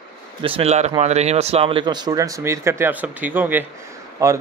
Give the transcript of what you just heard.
बिस्मिल्लाहिर्रहमानिर्रहीम। अस्सलाम वालेकुम स्टूडेंट्स, उम्मीद करते हैं आप सब ठीक होंगे और।